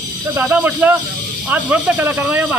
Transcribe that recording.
तर दादा म्हटलं, आज वृद्ध कलाकारांना या.